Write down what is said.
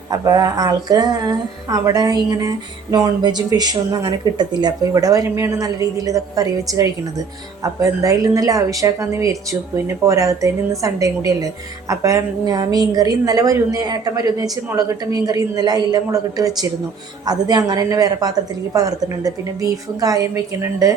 അപ്പോൾ ആൾക്ക് അവിടെ ഇങ്ങനെ നോൺ വെജും ഫിഷും ഒന്നും അങ്ങനെ കിട്ടത്തില്ല. അപ്പോൾ ഇവിടെ വരുമ്പോഴാണ് നല്ല രീതിയിൽ ഇതൊക്കെ കറി വെച്ച് കഴിക്കുന്നത്. അപ്പോൾ എന്തായാലും ഇന്ന് ലാവിഷാക്കാമെന്ന് വിചാരിച്ചു. പിന്നെ പോരാത്തതിന് ഇന്ന് സൺഡേയും കൂടിയല്ലേ. അപ്പം മീൻകറി ഇന്നലെ വരുമെന്ന് ഏട്ടൻ വരുമെന്ന് വെച്ച് മുളകിട്ട് മീൻകറി ഇന്നലെ അയില മുളകിട്ട് വെച്ചിരുന്നു. അത് അങ്ങനെ തന്നെ വേറെ പാത്രത്തിലേക്ക് പകർത്തുന്നുണ്ട്. പിന്നെ ബീഫും കായും വെക്കുന്നുണ്ട്.